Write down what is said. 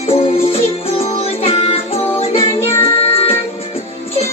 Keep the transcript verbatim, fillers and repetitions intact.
우리 식구 자고 나면.